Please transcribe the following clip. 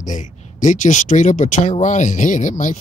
They just straight up and turn around and, hey, that might